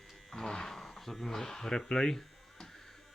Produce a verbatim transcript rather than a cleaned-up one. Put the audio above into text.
No, zrobimy replay.